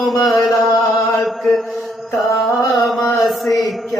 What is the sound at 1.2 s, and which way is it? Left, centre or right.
Mantra, centre.